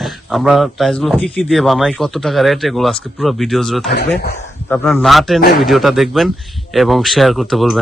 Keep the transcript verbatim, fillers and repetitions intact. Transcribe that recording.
আমরা টাইলসগুলো কি কি দিয়ে বানাই, কত টাকা রেট, এগুলো আজকে পুরো ভিডিও জুড়ে থাকবে। তো আপনারা না টেনে ভিডিওটা দেখবেন এবং শেয়ার করতে বলবেন।